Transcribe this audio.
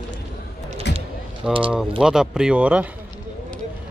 Лада Приора.